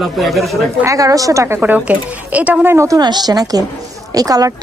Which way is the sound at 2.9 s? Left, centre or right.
Right.